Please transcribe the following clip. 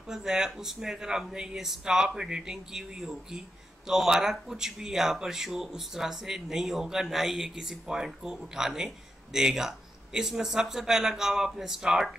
है उसमें अगर हमने ये स्टॉप एडिटिंग की हुई होगी तो हमारा कुछ भी यहाँ पर शो उस तरह से नहीं होगा, ना ही ये किसी पॉइंट को उठाने देगा। इसमें सबसे पहला काम आपने स्टार्ट।